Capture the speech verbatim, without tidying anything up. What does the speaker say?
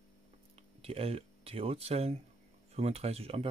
Die L T O-Zellen, fünfunddreißig Ampere.